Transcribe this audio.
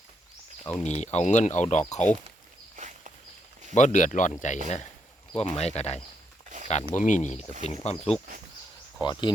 เอาหนี้เอาเงินเอาดอกเขา บ่เดือดร้อนใจนะ ความหมายก็ได้ การบ่มีหนี้นี่ก็เป็นความสุข ข้อที่